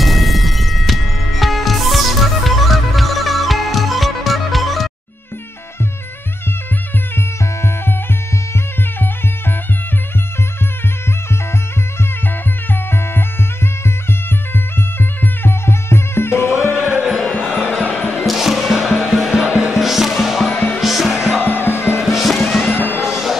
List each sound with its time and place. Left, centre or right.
0.0 s music: centre
15.0 s music: left
16.7 s music: centre
17.8 s music: left
18.1 s music: centre
20.5 s music: left
20.8 s music: centre
21.1 s music: centre
21.5 s music: left
22.0 s music: centre
22.7 s music: left
23.0 s music: centre